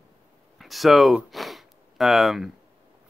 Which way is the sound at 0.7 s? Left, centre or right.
Centre.